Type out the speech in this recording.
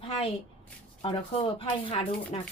ไพ่ Oracle ไพ่ฮารุนะ